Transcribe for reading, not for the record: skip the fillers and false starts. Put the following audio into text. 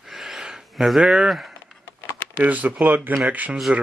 Now there is the plug connections that